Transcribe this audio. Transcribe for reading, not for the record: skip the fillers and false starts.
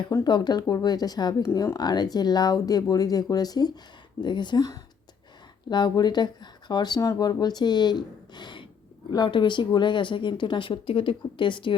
এখন টক ডাল করবো, এটা স্বাভাবিক নিয়ম। আর এই যে লাউ দিয়ে বড়ি দিয়ে করেছি, দেখেছো? লাউ বড়িটা খাওয়ার সময় বর বলছে এই লাউটা বেশি গলে গেছে, কিন্তু না, সত্যি সত্যি খুব টেস্টি।